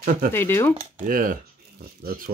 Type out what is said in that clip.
They do? Yeah. That's